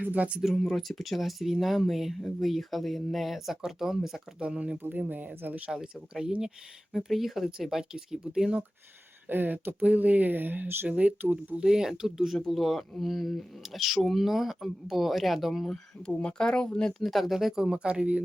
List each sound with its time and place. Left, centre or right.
0.0 s speech: right
0.5 s speech: centre
4.4 s speech: right
4.9 s speech: right
5.7 s speech: centre
6.9 s speech: centre
9.3 s speech: right
9.8 s speech: right
10.8 s speech: right
11.6 s speech: centre
15.7 s speech: centre
17.0 s speech: centre
17.8 s speech: right